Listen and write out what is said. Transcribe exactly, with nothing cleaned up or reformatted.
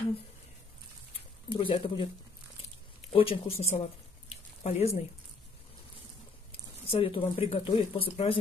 Друзья, это будет очень вкусный салат. Полезный. Советую вам приготовить после праздника.